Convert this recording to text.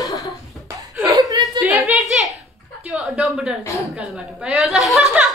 Favourite चाहिँ त्यो डम्बुडर उकालो बाटो पायो।